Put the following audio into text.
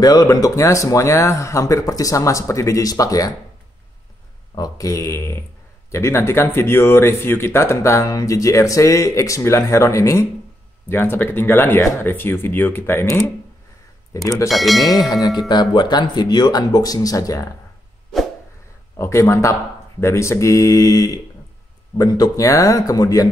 Model bentuknya semuanya hampir persis sama seperti DJI Spark ya. Oke. Jadi nantikan video review kita tentang JJRC X9 Heron ini. Jangan sampai ketinggalan ya review video kita ini. Jadi untuk saat ini hanya kita buatkan video unboxing saja. Oke, mantap. Dari segi bentuknya, kemudian